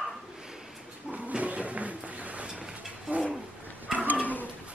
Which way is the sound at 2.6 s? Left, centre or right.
Right.